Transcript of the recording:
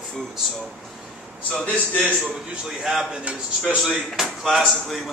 Food. So this dish, what would usually happen is, especially classically when